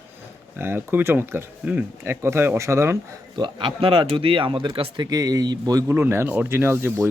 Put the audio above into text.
খুবই চমৎকার, এক কথায় অসাধারণ। তো আপনারা যদি আমাদের কাছ থেকে এই বইগুলো নেন, অরিজিনাল যে বই।